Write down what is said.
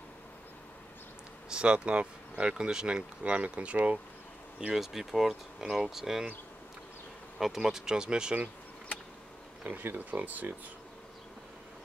Sat-nav, air conditioning, climate control, USB port and aux in, automatic transmission, and heated front seats.